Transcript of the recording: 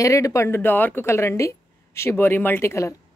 నేరేడు పండు dark colour అండి, shibori multi colour.